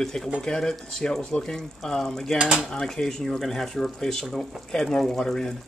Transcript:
Take a look at it, see how it was looking. Again, on occasion you are going to have to replace some, add more water in.